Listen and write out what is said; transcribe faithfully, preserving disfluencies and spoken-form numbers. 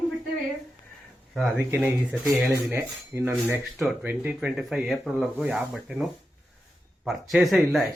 ಬಿಡ್ತೇವೆ. ಸೊ ಅದಕ್ಕೇ ಈ ಸತಿ ಹೇಳಿದ್ದೀನಿ, ಇನ್ನೊಂದು next twenty twenty five ಏಪ್ರಿಲ್ವರೆಗೂ ಯಾವ ಬಟ್ಟೆನೂ ಪರ್ಚೇಸೇ ಇಲ್ಲ.